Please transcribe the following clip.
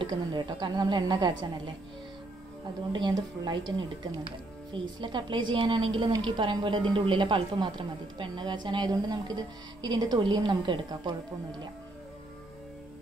എടുക്കുന്നുണ്ട് കേട്ടോ, കാരണം നമ്മൾ എണ്ണ കാച്ചാനല്ലേ, അതുകൊണ്ട് ഞാനിത് ഫുള്ളായിട്ട് തന്നെ എടുക്കുന്നുണ്ട്. ഫേസിലൊക്കെ അപ്ലൈ ചെയ്യാനാണെങ്കിൽ നിങ്ങൾക്ക് ഈ പറയും പോലെ ഇതിന്റെ ഉള്ളിലെ പൾപ്പ് മാത്രം മതി. ഇതിപ്പോൾ എണ്ണ കാച്ചാനായതുകൊണ്ട് നമുക്കിത് ഇതിന്റെ തൊലിയും നമുക്ക് എടുക്കാം, കുഴപ്പമൊന്നുമില്ല.